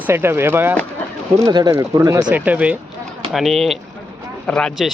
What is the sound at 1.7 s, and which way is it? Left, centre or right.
Speech, right.